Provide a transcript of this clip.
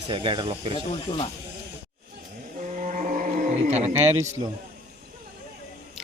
গাড়িটা লক করেছে। তারা খায়া রইছিল।